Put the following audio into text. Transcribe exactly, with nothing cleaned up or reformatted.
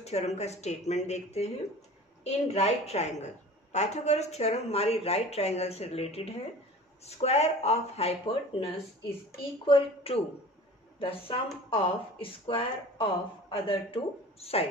Theorem का statement देखते हैं। In right triangle, Pythagoras theorem हमारी right triangle से related है। Square of hypotenuse is equal to the sum of square of other two side.